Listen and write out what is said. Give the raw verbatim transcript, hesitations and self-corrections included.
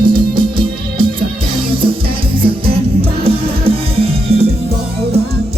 Stand stand stand by เป็นบ่อรอ